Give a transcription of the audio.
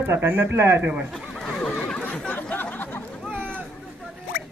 Tsa pela pila pe wa.